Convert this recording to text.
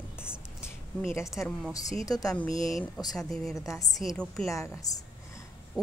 Mira, está hermosito también, o sea, de verdad, cero plagas.